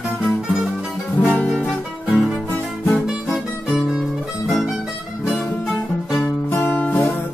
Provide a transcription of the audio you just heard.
(no speech)